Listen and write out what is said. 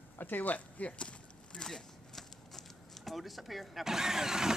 I tell you what, here, do this. Hold this up here. Now press the button.